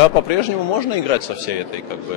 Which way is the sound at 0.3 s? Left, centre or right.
Left.